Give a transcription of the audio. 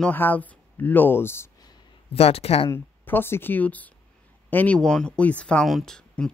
Not have laws that can prosecute anyone who is found in.